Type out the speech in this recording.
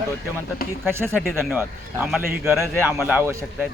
ते म्हणतात की कशासाठी धन्यवाद, आम्हाला ही गरज आहे, आम्हाला आवश्यकता आहे.